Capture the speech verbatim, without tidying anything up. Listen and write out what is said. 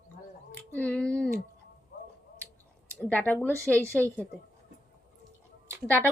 হুম, ডাটাগুলো সেই সেই খেতে। ডাটা।